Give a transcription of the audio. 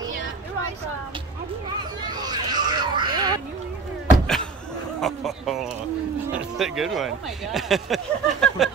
You're welcome. Oh, that's a good one. Oh my God.